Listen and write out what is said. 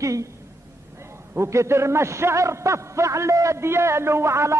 وكتر ما الشعر طف على دياله وعلى.